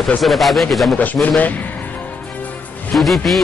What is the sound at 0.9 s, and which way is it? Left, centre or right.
Speech, centre.